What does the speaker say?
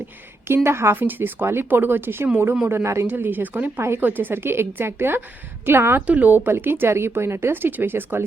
కింద half inch తీసుకోవాలి. పొడుగు వచ్చేసి 3-3.5 ఇంచులు తీసేసుకొని పైకి వచ్చేసరికి ఎగ్జాక్ట్గా క్లాత్ లోపలికి జరిగిపోయినట్టుగా స్టిచ్ వేసేసుకోవాలి.